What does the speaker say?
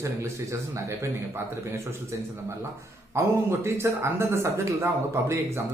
English teachers நிறைய பேர் நீங்க பார்த்துருப்பீங்க, சோஷியல் சயின்ஸ் இந்த மாதிரிலாம். அவங்கவுங்க டீச்சர் அந்தந்த சப்ஜெக்ட்ல தான் அவங்க பப்ளிக் எக்ஸாம்ல.